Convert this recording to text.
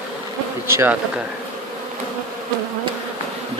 Печатка.